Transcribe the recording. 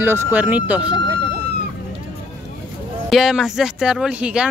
Los cuernitos. Y además de este árbol gigante,